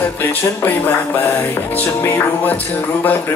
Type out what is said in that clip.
เปลี่ยนฉันไปมากมายฉันไม่รู้ว่าเธอรู้บ้างหรือ